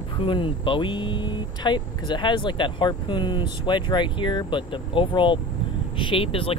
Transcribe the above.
Harpoon Bowie type, because it has like that harpoon swedge right here, but the overall shape is like